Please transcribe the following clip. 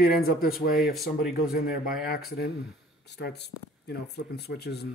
It ends up this way if somebody goes in there by accident and starts, you know, flipping switches and